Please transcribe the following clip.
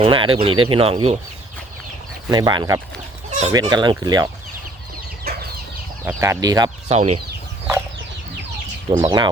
งหน้าเด้อมื้อนี้เด้อพี่น้องอยู่ ในบ้านครับ ตะเวนกำลังขึ้นแล้ว อากาศดีครับเช้านี้ ต้นบักนาว